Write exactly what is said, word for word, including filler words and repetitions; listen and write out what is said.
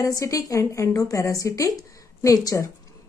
Parasitic and endoparasitic nature.